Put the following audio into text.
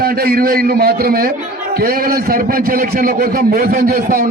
అంటే 20 ఇండ్లు మాత్రమే. కేవలం సర్పంచ్ ఎలక్షన్ల కోసం మోసం చేస్తా.